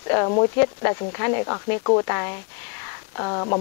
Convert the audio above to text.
មួយទៀតដែលសំខាន់អ្នកទាំងអស់គ្នាគួរតែ